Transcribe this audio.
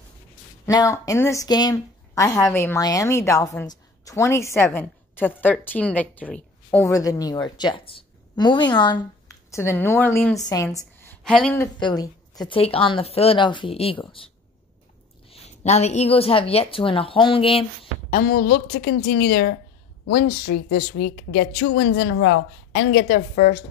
Now, in this game, I have a Miami Dolphins 27-13 victory over the New York Jets. Moving on to the New Orleans Saints heading to Philly to take on the Philadelphia Eagles. Now, the Eagles have yet to win a home game and will look to continue their win streak this week, get 2 wins in a row, and get their first